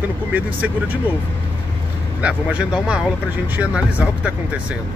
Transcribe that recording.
Ficando com medo e insegura de novo. Falei, ah, vamos agendar uma aula pra gente analisar o que tá acontecendo.